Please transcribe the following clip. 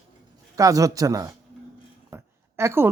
কাজ হচ্ছে না। এখন।